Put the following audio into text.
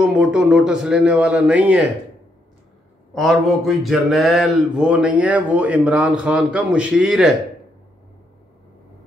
मोटो notice लेने वाला नहीं है और वो कोई जर्नैल वो नहीं है, वो इमरान खान का मुशीर है।